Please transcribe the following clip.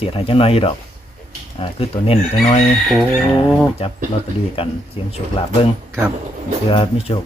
ษให้จังน้อยอยู่ดอก คือตัวเน้นจังน้อย โอ้ ไปจับลอตเตอรี่กันเสี่ยงโชคลาภเบิ่ง ครับ เพื่อมีโชค